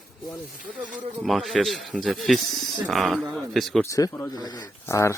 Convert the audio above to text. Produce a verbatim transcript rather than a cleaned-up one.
মাংসের যে ফিস ফিস করছে। আর।